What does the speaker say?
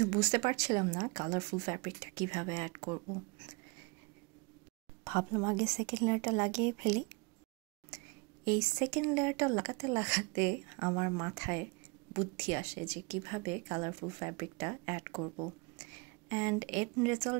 বুঝতে পারছিলাম না কালারফুল ফ্যাব্রিকটা কীভাবে অ্যাড করব। ভাবলাম আগে সেকেন্ড লেয়ারটা লাগিয়ে ফেলি। এই সেকেন্ড লেয়ারটা লাগাতে লাগাতে আমার মাথায় বুদ্ধি আসে যে কিভাবে কালারফুল ফ্যাব্রিকটা অ্যাড করব। And end result.